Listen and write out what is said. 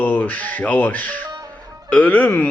yavaş. Ölüm.